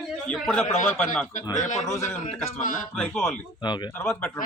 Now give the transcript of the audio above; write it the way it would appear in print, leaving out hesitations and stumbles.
ఎప్పటికప్పుడు అవ్వాలి పని నాకు. రేపటి రోజు అనేది ఉంటే కష్టం అన్న, ఇప్పుడు అయిపోవాలి. ఓకే. తర్వాత బెటర్.